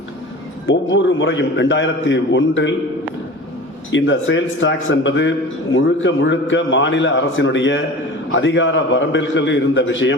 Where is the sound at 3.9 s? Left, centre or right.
Left.